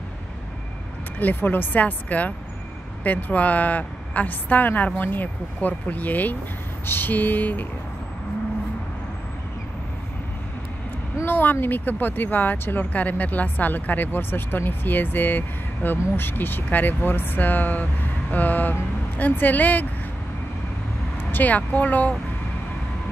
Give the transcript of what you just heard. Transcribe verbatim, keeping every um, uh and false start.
Le folosească pentru a, a sta în armonie cu corpul ei și nu am nimic împotriva celor care merg la sală, care vor să-și tonifieze uh, mușchii și care vor să uh, înțeleg ce e acolo.